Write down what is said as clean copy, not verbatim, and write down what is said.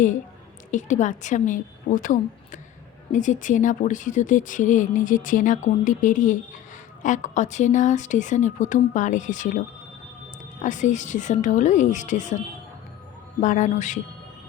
একটি বাচ্চা মেয়ে প্রথম নিজের চেনা পরিচিতদের ছেড়ে নিজের চেনা গণ্ডি পেরিয়ে এক অচেনা স্টেশনে প্রথম পা রেখেছিল। আর সেই স্টেশনটা হলো এই স্টেশন, বারাণসী।